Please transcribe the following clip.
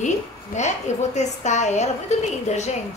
Né? Eu vou testar ela, muito linda, gente.